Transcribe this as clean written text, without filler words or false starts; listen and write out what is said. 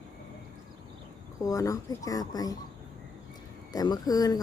กลัวเนาะไม่กล้าไป แต่เมื่อคืน